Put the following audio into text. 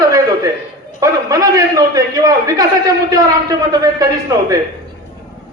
मतभेद होते, पण मनभेद नव्हते किंवा विकासाच्या मुद्द्यावर आमचे मतभेद कधीच नव्हते.